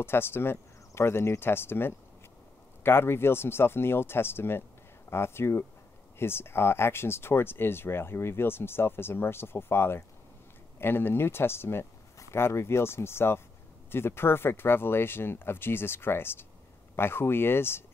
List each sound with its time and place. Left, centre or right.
0.0 s speech: left